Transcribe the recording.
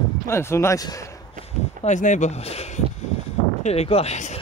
Man, some nice neighborhood. Really quiet.